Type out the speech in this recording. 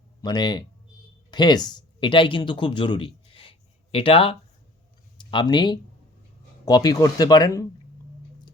মানে ফেস, এটাই কিন্তু খুব জরুরি। এটা আপনি কপি করতে পারেন।